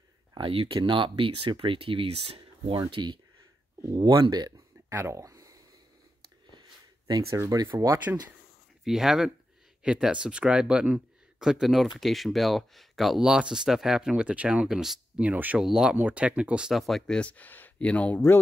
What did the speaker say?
You cannot beat SuperATV's warranty one bit at all. Thanks everybody for watching. If you haven't, hit that subscribe button, click the notification bell. Got lots of stuff happening with the channel. Going to, you know, show a lot more technical stuff like this. You know, really.